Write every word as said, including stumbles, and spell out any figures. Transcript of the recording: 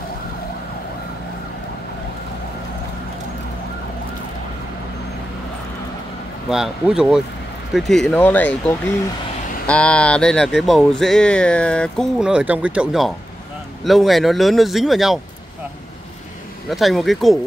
Và úi dồi ôi, cây thị nó lại có cái, à đây là cái bầu rễ cũ nó ở trong cái chậu nhỏ. Lâu ngày nó lớn nó dính vào nhau, nó thành một cái củ.